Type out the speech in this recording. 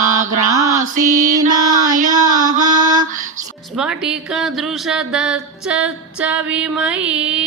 గ్రాసీనాయాः. స్ఫటికదృశదచ్చవిమయీ.